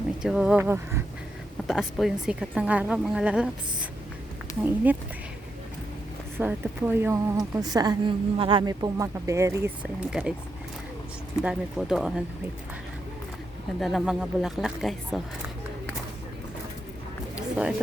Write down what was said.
Medyo mataas po yung sikat ng araw, mga lalabs. Ang init. So ito po yung kung saan marami pong mga berries. Ayan guys. Ang dami po doon. Wait. Ganda ng mga bulaklak, guys. So ito.